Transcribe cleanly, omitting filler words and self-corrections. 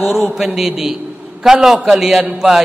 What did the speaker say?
Guru pendidik. Kalau kalian pai